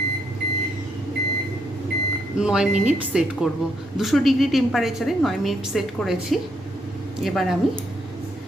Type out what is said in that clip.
9 minute set করব। 200 degree টেম্পারেচারে 9 minute set করেছি। এবার আমি